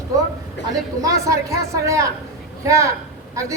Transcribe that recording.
आणि तुम्हासारख्या सगळ्या ह्या अगदी.